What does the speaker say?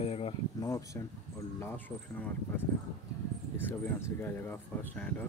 जाएगा, no option. और last option हमारे पास है, इसका भी आंसर क्या आ जाएगा, फर्स्ट एंड।